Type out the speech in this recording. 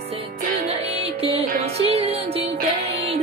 切ないけど信じている。